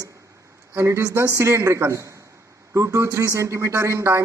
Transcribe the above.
And it is the cylindrical, 2 to 3 centimeter in diameter.